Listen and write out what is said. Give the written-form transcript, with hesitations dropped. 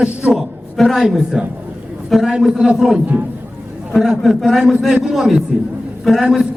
Що? Впираємося. Впираємося на фронті, впираємося на економіці, впираємося.